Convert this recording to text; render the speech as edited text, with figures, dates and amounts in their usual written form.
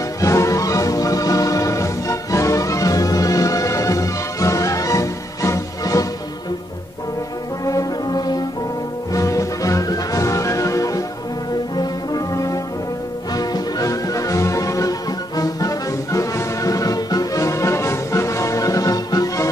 (no speech)